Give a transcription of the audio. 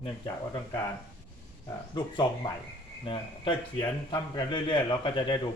เนื่องจากว่าต้องการ รูปทรงใหม่นะถ้าเขียนทำกันเรื่อยๆเราก็จะได้ดู